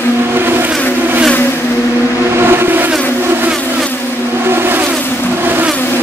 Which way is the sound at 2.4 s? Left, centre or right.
Right.